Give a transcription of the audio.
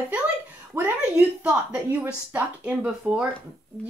I feel like whatever you thought that you were stuck in before,